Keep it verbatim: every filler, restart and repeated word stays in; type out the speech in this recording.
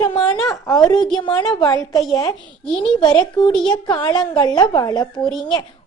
ஆரோக்கியமான வாழ்க்கைய இனி வரக்கூடிய காலங்கள்ல வாழ போறீங்க.